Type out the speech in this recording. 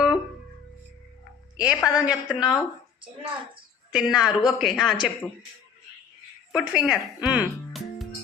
ఏ పదం చెప్తున్నావు? తిన్నారు. ఓకే, చెప్పు. Put finger.